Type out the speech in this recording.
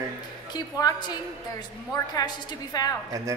Keep watching. There's more caches to be found. And then